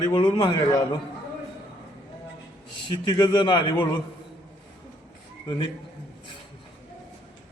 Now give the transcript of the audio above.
वळून माघारी आलो. तिघ जण आली वळून. दोन्ही.